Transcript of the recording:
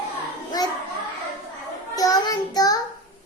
मग तो म्हणतो.